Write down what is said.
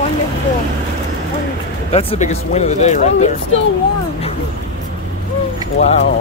Wonderful. That's the biggest win of the day right there. It's still warm. Wow.